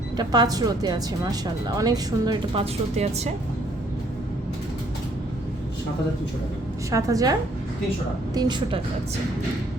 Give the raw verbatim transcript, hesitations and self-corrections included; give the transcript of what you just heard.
এটা পাঁচ রতি আছে, মাশাআল্লাহ, অনেক সুন্দর। এটা পাঁচ রতি আছে। সাত হাজার তিনশো টাকা। সাত হাজার তিনশো টাকা। তিনশো টাকা আছে।